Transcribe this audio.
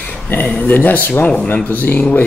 哎，人家喜欢我们不是因为。